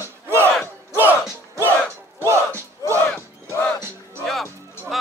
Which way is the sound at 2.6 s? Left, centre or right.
Right.